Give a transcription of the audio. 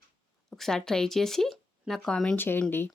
ఒకసారి ట్రై చేసి నాకు కామెంట్ చేయండి.